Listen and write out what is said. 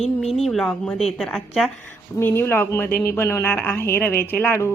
Mini व्लॉगमध्ये. तर आजच्या mini व्लॉगमध्ये मी बनवणार आहे रव्याचे लाडू.